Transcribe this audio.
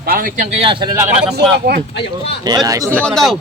Pangit yan kaya sa lalaki na sampa. Ayan, ayos na. Tusukan daw.